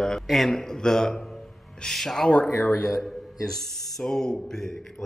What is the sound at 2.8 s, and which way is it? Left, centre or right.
Speech, centre.